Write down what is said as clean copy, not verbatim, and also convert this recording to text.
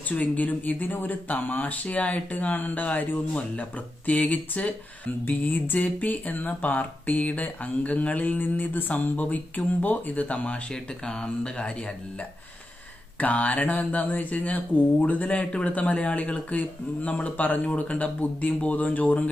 എങ്കിലും ഇതിനെ ഒരു തമാശയായിട്ട് കാണേണ്ട കാര്യമൊന്നുമല്ല. പ്രത്യേകിച്ച് BJP എന്ന പാർട്ടിയുടെ അംഗങ്ങളിൽ നിന്ന് ഇത് സംഭവിക്കുമ്പോൾ ഇത് തമാശയായിട്ട് കാണേണ്ട കാര്യമല്ല. കാരണം എന്താണെന്ന് വെച്ച് കഴിഞ്ഞാൽ കൂടുതലായിട്ട് ഇവിടുത്തെ മലയാളികൾക്ക് നമ്മൾ പറഞ്ഞു കൊടുക്കേണ്ട ബുദ്ധിയും ബോധവും ചോറും.